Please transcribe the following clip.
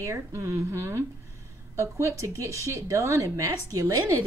Equipped to get shit done and masculinity.